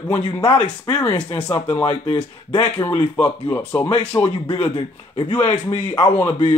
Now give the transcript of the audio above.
When you're not experienced in something like this, that can really fuck you up. So make sure you building. If you ask me, I want to build.